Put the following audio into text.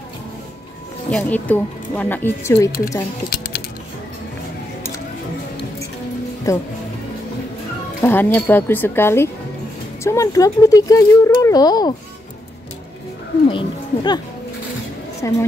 Yang itu warna hijau itu cantik. Tuh. Bahannya bagus sekali. Cuman 23 euro loh. Ini murah. Saya mau